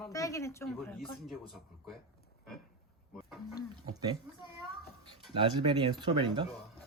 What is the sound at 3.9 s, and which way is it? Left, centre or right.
Speech, centre.